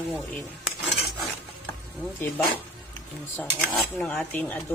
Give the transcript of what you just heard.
Hanguin. Diba? Ang sarap ng ating adobo.